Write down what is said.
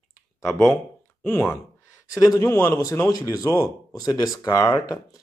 Tá bom? Um ano. Se dentro de um ano você não utilizou, você descarta.